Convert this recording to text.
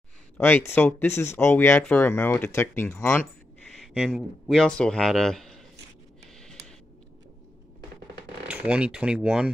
Alright, so this is all we had for a metal detecting hunt. And we also had a 2021.